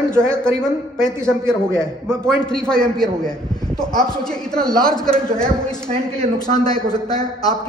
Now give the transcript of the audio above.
जो है करीबन 35 एम्पियर हो गया है, 0.35 एम्पियर हो गया है। तो आप सोचिए इतना लार्ज करंट जो है वो इस फैन के लिए नुकसानदायक हो सकता है, आपके।